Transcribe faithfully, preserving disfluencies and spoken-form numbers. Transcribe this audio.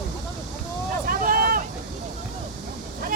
자, 잡아.